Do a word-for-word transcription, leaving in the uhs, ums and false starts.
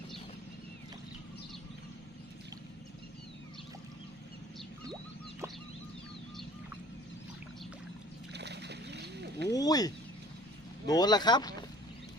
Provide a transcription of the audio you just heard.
อุ้ย โดนแล้วครับ